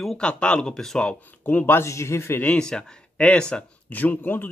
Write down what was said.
O catálogo, pessoal, como base de referência, essa de Um Conto.